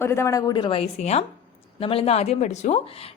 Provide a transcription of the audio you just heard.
ഒരു തവണ കൂടി റിവൈസ് ചെയ്യാം. നമ്മൾ ഇന്ന് ആദ്യം പഠിച്ചു.